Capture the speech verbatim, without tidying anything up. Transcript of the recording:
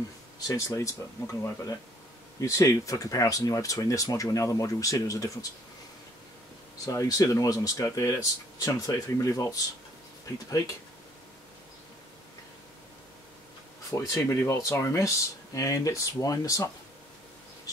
Sense leads, but I'm not going to worry about that. You see, for comparison anyway, between this module and the other module, you see there's a difference. So you can see the noise on the scope there. That's two hundred thirty-three millivolts peak to peak, forty-two millivolts R M S, and let's wind this up.